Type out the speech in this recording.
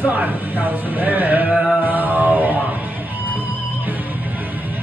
Time for the cows from hell.